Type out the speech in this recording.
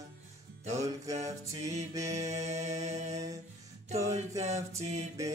Только в тебе, только в тебе.